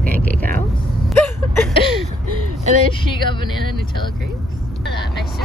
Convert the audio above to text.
Pancake House. And then she got banana Nutella crepes. My